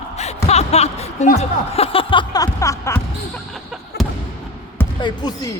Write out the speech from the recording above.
공주. Hey, pussy.